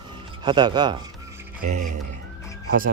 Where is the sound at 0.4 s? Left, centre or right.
Centre.